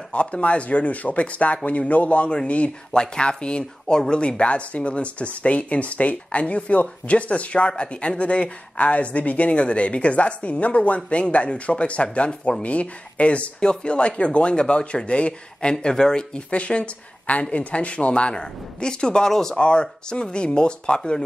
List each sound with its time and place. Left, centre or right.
0.1 s speech: left
2.9 s speech: left
15.7 s speech: centre
18.3 s speech: centre
19.6 s speech: left